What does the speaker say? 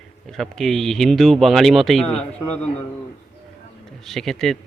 সব কি হিন্দু বাঙালি মতেই? হ্যাঁ, সনাতন ধর্ম। সেক্ষেত্রে।